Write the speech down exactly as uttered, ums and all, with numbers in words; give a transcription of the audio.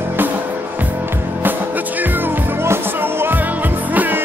That you, the one so wild and free.